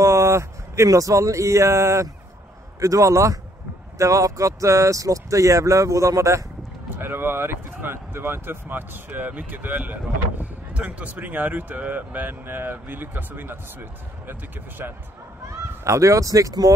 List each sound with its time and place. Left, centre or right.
0.0 s a sound: right
0.8 s speech: right
7.0 s speech: right
15.8 s speech: right